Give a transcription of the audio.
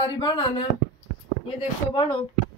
सारी बाहणा ने, ये देखो बाहणो।